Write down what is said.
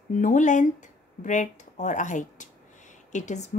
no length, breadth or height. It is